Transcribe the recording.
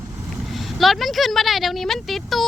รถมันขึ้นมาได้เดี๋ยวนี้มันติดตู้